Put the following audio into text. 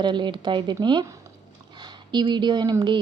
ಇಡ್ತಾ ಇದ್ದೀನಿ. ಈ ವಿಡಿಯೋ ನಿಮಗೆ.